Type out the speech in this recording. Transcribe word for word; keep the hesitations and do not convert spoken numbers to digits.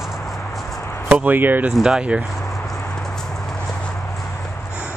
Hopefully Gary doesn't die here.